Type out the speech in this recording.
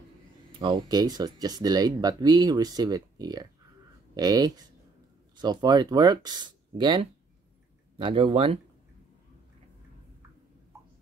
Okay, so it's just delayed, but we receive it here. Okay, so far it works. Again, another one.